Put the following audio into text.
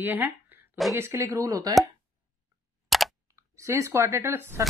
दिए हैं। तो देखिए इसके लिए एक रूल होता है, सिंस क्वाड्रिलेटरल।